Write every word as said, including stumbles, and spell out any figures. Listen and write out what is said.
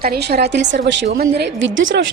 शहरातील सर्व शिवमंदिरे विद्युत रोषणाई.